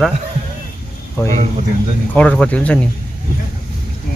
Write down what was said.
खोइ करोडपति हुन्छ नि। करोडपति हुन्छ नि।